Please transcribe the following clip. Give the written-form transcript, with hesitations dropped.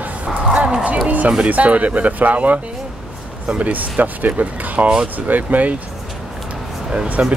Somebody's filled it with a flower. Somebody's stuffed it with cards that they've made. And somebody